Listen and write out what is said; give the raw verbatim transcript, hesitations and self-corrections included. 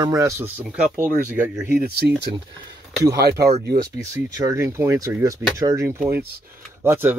Armrests with some cup holders. You got your heated seats and two high-powered U S B C charging points or U S B charging points. Lots of